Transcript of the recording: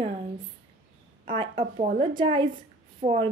I apologize for.